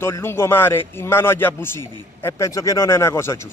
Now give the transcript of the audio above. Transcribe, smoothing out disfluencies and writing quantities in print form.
Il lungomare in mano agli abusivi e penso che non è una cosa giusta.